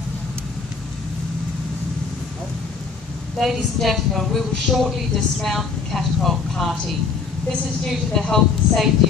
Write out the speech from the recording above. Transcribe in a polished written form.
Ladies and gentlemen, we will shortly dismount the catapult party. This is due to the health and safety.